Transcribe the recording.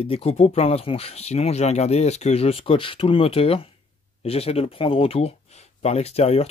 Des copeaux plein la tronche. Sinon, j'ai regardé, est-ce que je scotche tout le moteur et j'essaie de le prendre autour par l'extérieur.